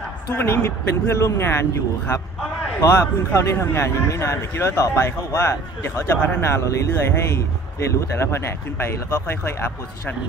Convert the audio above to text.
ทุกวันนี้มีเป็นเพื่อนร่วมงานอยู่ครับ เพราะว่าเพิ่งเข้าได้ทำงานยังไม่นานแต่คิดว่าต่อไปเขาบอกว่าเดี๋ยวเขาจะพัฒนาเราเรื่อยๆ ให้เรียนรู้แต่ละแผนกขึ้นไป แล้วก็ค่อยๆ up position.